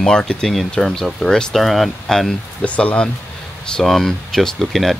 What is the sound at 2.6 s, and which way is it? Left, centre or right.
Speech, centre.